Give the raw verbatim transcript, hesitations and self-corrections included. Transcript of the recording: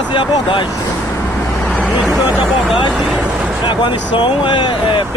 Fazer a abordagem. E durante a abordagem, a guarnição é, é